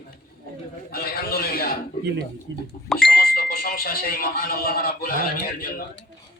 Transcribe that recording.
আলহামদুলিল্লাহ, সমস্ত প্রশংসা সেই মহান আল্লাহ রাব্বুল আলামিনের জন্য।